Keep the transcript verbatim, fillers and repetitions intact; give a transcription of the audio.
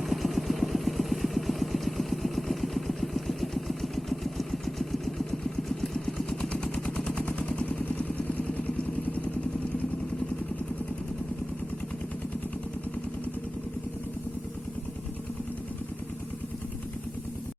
(no speech)